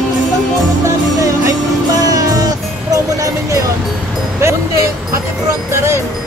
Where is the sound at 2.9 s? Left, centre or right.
Right.